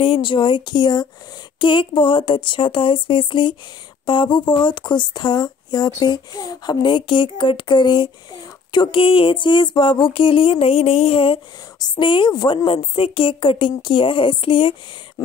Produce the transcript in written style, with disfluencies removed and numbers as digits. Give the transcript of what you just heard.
Enjoy किया। Cake बहुत अच्छा था, स्पेशली बाबू बहुत खुश था। यहाँ पे हमने केक कट करे क्योंकि ये चीज़ बाबू के लिए नई नहीं है, उसने 1 मंथ से केक कटिंग किया है, इसलिए।